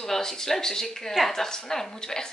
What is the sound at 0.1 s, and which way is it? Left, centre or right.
A woman's voice, centre.